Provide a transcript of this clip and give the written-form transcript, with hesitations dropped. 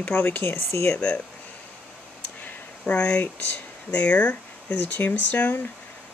You probably can't see it, but right there is a tombstone.